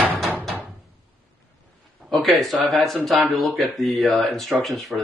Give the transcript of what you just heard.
Okay, so I've had some time to look at the instructions for